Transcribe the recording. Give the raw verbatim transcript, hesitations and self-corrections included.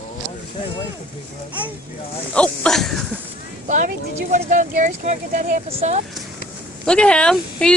Oh. Bobby, did you want to go in Gary's car and get that half a sub? Look at him. He's